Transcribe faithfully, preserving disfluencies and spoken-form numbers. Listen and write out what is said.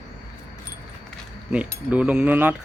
นี่ดูตรงน็อต